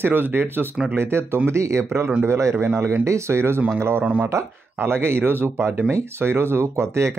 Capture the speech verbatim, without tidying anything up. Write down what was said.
ఈరోజు డేట్ చూసుకున్నట్లయితే తొమ్మిది ఏప్రిల్ రెండు వేల ఇరవై నాలుగు అండి. సో ఈరోజు మంగళవారం అనమాట. అలాగే ఈరోజు పాడ్యమి. సో ఈరోజు కొత్త.